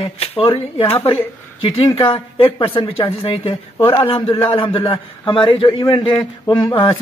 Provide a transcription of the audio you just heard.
और यहाँ पर चीटिंग का 1% भी चांसेस नहीं थे। और अल्हम्दुलिल्लाह अल्हम्दुलिल्लाह हमारे जो इवेंट है वो।